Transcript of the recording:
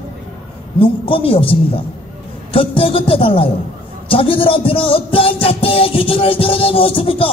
눈금이 없습니다. 그때그때 달라요. 자기들한테는 어떠한 잣대의 기준을 드러내고 있습니까?